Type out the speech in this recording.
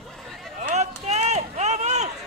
¡Avante! ¡Vamos!